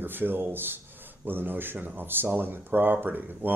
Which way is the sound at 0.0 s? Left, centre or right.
Right.